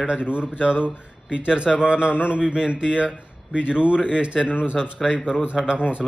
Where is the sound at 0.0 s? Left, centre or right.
Right.